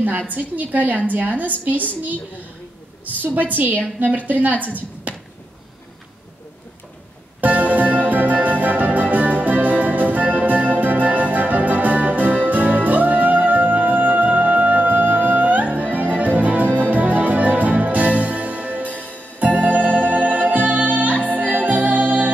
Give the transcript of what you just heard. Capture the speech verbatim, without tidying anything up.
Тринадцать. Николян Диана с песней «Субатея», номер тринадцать.